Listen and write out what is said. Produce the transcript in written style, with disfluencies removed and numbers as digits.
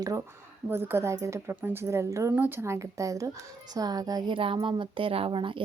ಎಲ್ಲರೂ ಬದುಕೋದಾಗಿದ್ದರೆ ಪ್ರಪಂಚದಲ್ಲಿ ಎಲ್ಲರೂ ಚೆನ್ನಾಗಿರ್ತಾಯಿದ್ರು. ಸೊ ಹಾಗಾಗಿ ರಾಮ ಮತ್ತು ರಾವಣ.